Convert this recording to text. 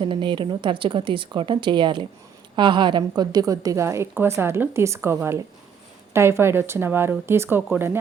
నీరును తరచుగా తీసుకోవటం చేయాలి. ఆహారం కొద్ది కొద్దిగా ఎక్కువ సార్లు తీసుకోవాలి. టైఫాయిడ్ వచ్చిన వారు తీసుకోకూడని.